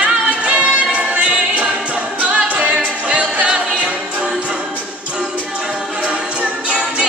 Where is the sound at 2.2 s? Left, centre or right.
Right.